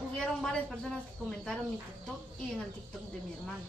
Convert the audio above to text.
Hubieron varias personas que comentaron mi TikTok y en el TikTok de mi hermano.